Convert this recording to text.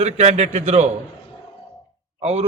Candidate ಇದ್ರು ಅವರು.